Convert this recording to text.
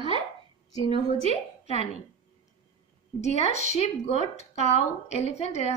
হয় তৃণভোজী প্রাণী। Deer, sheep, goat, cow, elephant এরা।